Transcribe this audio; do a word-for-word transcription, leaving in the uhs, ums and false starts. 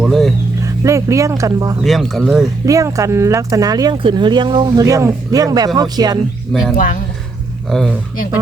เลย เลขเลี่ยงกันบ่ เลี้ยงกันเลย เลี่ยงกันลักษณะเลี่ยงขึ้นหรือเลี่ยงลงหรือเลี่ยงเลี่ยงแบบเฮาเขียน แมน กวาง เออ ยังเป็น